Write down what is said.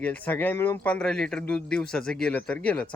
सगळ्या मिळून 15 लिटर दूध दिवसाचं गेलं तर गेलं.